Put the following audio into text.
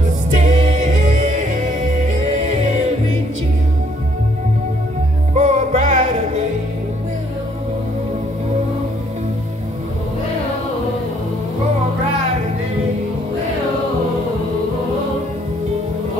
Still reaching for a brighter day. For a brighter day.